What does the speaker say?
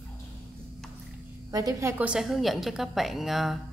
Và tiếp theo cô sẽ hướng dẫn cho các bạn.